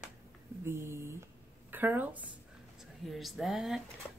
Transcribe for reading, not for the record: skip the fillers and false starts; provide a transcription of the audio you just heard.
The curls. So here's that.